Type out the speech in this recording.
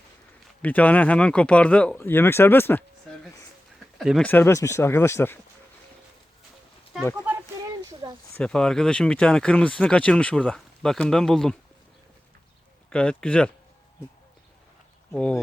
Bir tane hemen kopardı. Yemek serbest mi? Serbest. Yemek serbestmiş arkadaşlar. Bak. Sen koparıp verelim şuradan. Sefa arkadaşım bir tane kırmızısını kaçırmış burada. Bakın ben buldum. Gayet güzel. Oo.